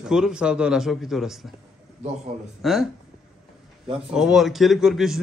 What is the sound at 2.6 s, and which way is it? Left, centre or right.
Speech, centre.